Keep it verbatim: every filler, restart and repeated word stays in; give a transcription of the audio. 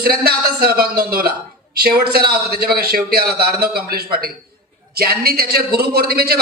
दुसऱ्यांदा आता सहभाग नोंदवला. शेवटचं नाव होतं त्याच्या बघा, शेवटी आला होता अर्णव कमलेश पाटील, ज्यांनी त्याच्या गुरुपौर्णिमेच्या.